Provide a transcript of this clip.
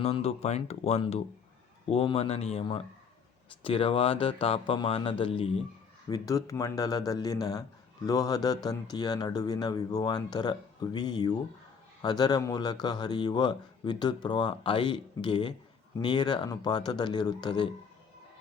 11.1 ಓಮನ ನಿಯಮ. ಸ್ಥಿರವಾದ ತಾಪಮಾನದಲ್ಲಿ ವಿದ್ಯುನ್ಮಂಡಲದಲ್ಲಿನ ಲೋಹದ ತಂತಿಯ ನಡುವಿನ ವಿಭವಾಂತರ ವಿ ಯು ಅದರ ಮೂಲಕ ಹರಿಯುವ ವಿದ್ಯುತ್ಪ್ರವಾಹ ಐ ಗೆ ನೇರ ಅನುಪಾತದಲ್ಲಿರುತ್ತದೆ.